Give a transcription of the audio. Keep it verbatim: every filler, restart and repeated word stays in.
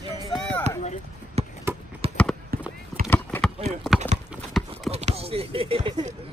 Side. Oh, yeah. Oh, shit.